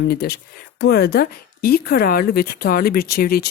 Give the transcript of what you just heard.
Önemlidir. Bu arada iyi kararlı ve tutarlı bir çevre.